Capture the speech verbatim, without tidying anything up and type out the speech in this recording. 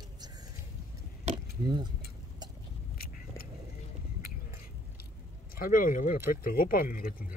음. 팔백 원 여기가 배 더 고파는 것 같은데.